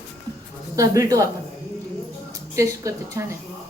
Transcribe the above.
तर भेटू आपण. टेस्ट करते, छान आहे.